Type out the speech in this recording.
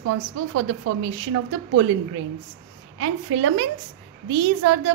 Responsible for the formation of the pollen grains. And filaments, these are the